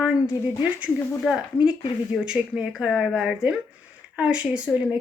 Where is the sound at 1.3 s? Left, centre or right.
Centre.